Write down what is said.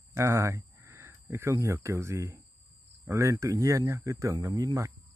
Không hiểu kiểu gì. Nó lên tự nhiên nhá, cứ tưởng là mít mật.